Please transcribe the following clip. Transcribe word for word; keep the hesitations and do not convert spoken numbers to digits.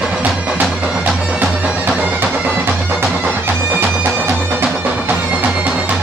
(no speech)